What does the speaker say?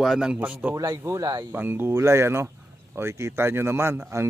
Ng husto. Panggulay-gulay. Panggulay, ano. O, kita nyo naman, ang